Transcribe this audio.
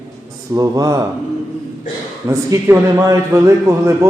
Слова, наскільки вони мають велику глибоку.